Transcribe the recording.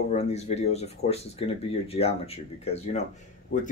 Over on these videos, of course, is going to be your geometry, because, you know, with